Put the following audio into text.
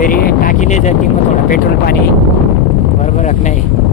तरी टाकीले जाते मग थोडा पेट्रोल पाणी, बरोबर नाही.